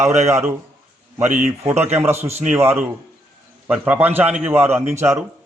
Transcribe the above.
లావురే గారు మరి ఈ ఫోటో కెమెరా సృష్టిని వారు మరి ప్రపంచానికి వారు అందించారు.